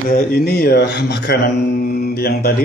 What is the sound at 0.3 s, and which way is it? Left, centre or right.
Speech, left.